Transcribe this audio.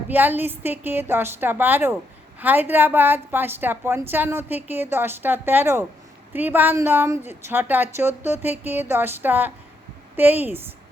42 থেকে 10টা 12, হায়দ্রাবাদ 5টা 55 থেকে 10টা 13, ত্রিবান্দ্রম 6টা 14 থেকে 10টা 23।